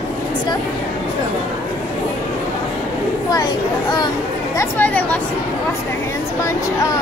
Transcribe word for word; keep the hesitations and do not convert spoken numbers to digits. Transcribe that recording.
And stuff. Like, um, that's why they wash, wash their hands a bunch. Um,